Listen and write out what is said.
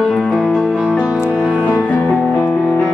(no speech)